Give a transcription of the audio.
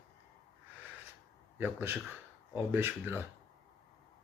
Yaklaşık 15 bin lira.